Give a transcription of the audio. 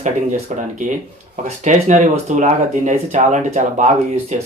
Cutting చేసుకోవడానికి ఒక stationery వస్తువులాగా దీన్ని అయితే చాలా అంటే చాలా బాగా యూజ్ చేసుకోవచ్చు.